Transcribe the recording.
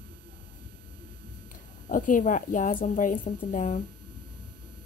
Okay, right, y'all, I'm writing something down.